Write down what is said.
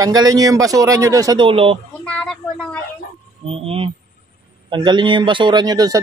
Tanggalin nyo yung basura nyo doon sa dulo. Hinara ko na ngayon. Tanggalin nyo yung basura nyo doon sa